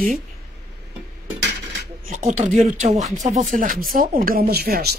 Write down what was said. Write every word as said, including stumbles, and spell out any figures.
القطر ديالو حتى هو خمسة فاصلة خمسة وال grammage فيه عشرة.